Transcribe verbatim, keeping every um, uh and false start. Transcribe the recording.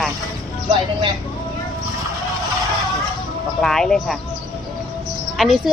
ร้อยหนึ่งแม่ บักหลายเลยค่ะ อันนี้ซื้อ